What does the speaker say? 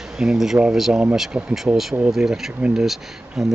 And in the driver's armrest, got controls for all the electric windows and